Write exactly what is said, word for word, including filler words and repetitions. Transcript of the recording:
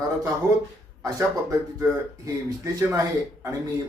आहोत. अशा पद्धतीचं हे विश्लेषण आहे आणि मी.